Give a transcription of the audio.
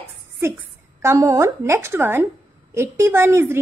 6. Come on, next one. 81 is